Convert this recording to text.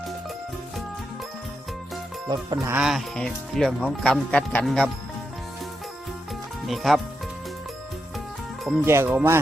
ลดปัญหาให้เรื่องของการกัดกันครับ นี่ครับ ผมแยกออกมา